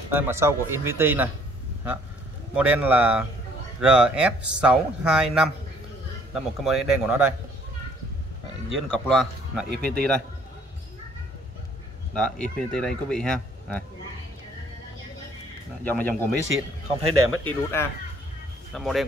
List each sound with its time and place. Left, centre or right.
0.1 s speech: centre
2.5 s speech: centre
8.7 s speech: centre
9.7 s speech: right
12.1 s speech: centre
15.8 s speech: centre
16.3 s a man's voice: right
17.3 s speech: centre